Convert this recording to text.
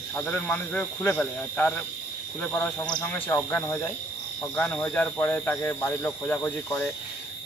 সাধারণ মানুষ ভেবে খুলে ফেলে, আর তার খুলে পড়ার সঙ্গে সঙ্গে সে অজ্ঞান হয়ে যায়। অজ্ঞান হয়ে যাওয়ার পরে তাকে বাড়ির লোক খোঁজাখুঁজি করে।